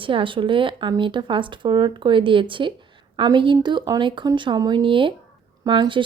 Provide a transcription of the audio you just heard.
আসলে আমি এটা ফাস্ট ফরওয়ার্ড করে দিয়েছি। আমি কিন্তু অনেকক্ষণ সময় নিয়ে মাংসের।